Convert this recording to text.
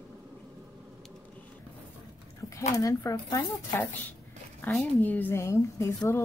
Okay, and then for a final touch, I am using these little